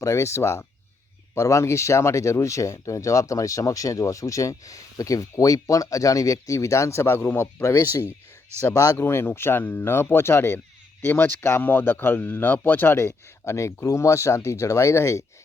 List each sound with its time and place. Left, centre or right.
0.0 s speech: left